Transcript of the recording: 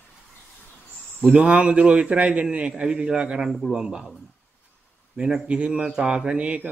බුදුහාමුදුරුවෝ විතරයි දෙන්නේ ඇවිදලා කරන්න පුළුවන් භාවනාව. වෙන කිසිම ශාසනයක.